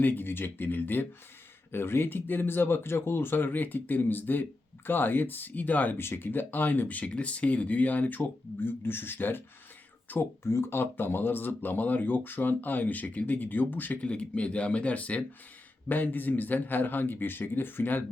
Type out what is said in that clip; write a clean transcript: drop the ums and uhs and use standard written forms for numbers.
Gidecek denildi. Reytinglerimize bakacak olursak reytinglerimiz de gayet ideal bir şekilde, aynı bir şekilde seyrediyor. Yani çok büyük düşüşler, çok büyük atlamalar, zıplamalar yok, şu an aynı şekilde gidiyor. Bu şekilde gitmeye devam ederse ben dizimizden herhangi bir şekilde final